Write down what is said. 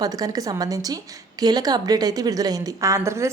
పథకానికి సంబంధించి కీలక అప్డేట్ అయితే విడుదలైంది. ఆంధ్రప్రదేశ్.